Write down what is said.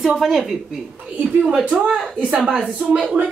Wafanye vipi? EP umetoa isambazi. So.